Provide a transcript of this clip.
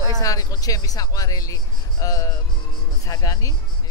ეს არ იყო ჩემი საყვარელი საგანი.